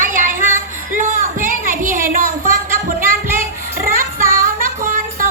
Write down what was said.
ยายห้างร้องเพลงให้พี่ให้น้องฟังกับผลงานเพลง รักสาวนครส